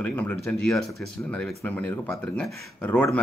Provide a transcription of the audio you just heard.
வரைக்கும் நம்மளோட channel GR சக்ஸஸ்ல நிறைய எக்ஸ்பிளைன் பண்ணியிருக்கோம், பார்த்துருங்க. ரோடு.